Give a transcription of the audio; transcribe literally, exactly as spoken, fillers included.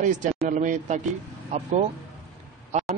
इस चैनल में, ताकि आपको आने।